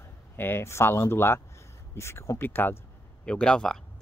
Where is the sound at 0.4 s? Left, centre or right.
Left.